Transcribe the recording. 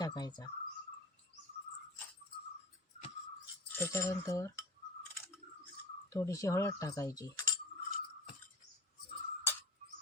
टाकायचा. त्याच्यानंतर थोडीशी हळद टाकायची.